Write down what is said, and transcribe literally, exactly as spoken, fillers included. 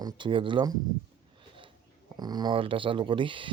থুয়ে দিলাম। মোবাইলটা চালু করি।